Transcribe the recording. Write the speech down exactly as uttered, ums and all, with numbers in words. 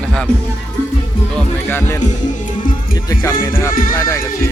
นะครับ ร่วมในการเล่น กิจกรรมนี้นะครับรายได้ก็สิ